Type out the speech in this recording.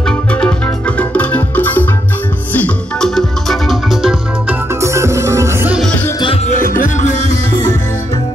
See.